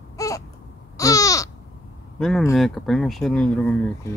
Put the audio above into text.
Nema mlijeka, pa imaš jednu i drugu mlijeko.